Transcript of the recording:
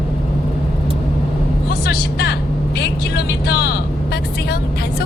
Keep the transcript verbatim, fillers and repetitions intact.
헛솔 식당 백 킬로미터. 박스형 단속.